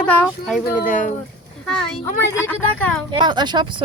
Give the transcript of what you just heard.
দাও। হাই বলে দাও। হাই। আমার একটু তাকাও। সব।